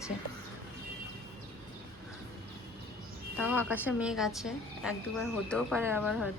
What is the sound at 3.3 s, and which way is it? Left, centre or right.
A woman's voice, centre.